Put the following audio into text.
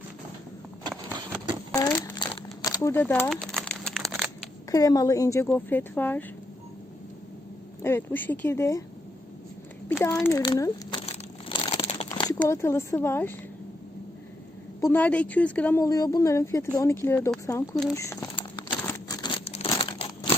Burada da kremalı ince gofret var. Evet, bu şekilde. Bir de aynı ürünün çikolatalısı var. Bunlar da 200 gram oluyor. Bunların fiyatı da 12 lira 90 kuruş.